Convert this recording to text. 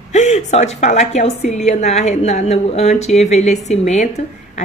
Só de falar que auxilia no anti-envelhecimento.